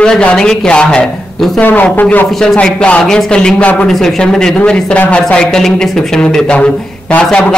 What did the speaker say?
जानेंगे क्या है। दोस्तों हम ओप्पो की ऑफिशियल साइट पे आ गए हैं। इसका लिंक मैं आपको डिस्क्रिप्शन में दे दूंगा, जिस तरह हर साइट का लिंक डिस्क्रिप्शन में देता हूँ। यहाँ से आप।